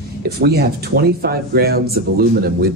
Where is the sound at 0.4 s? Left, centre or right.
Right.